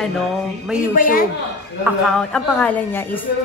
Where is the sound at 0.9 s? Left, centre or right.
Left.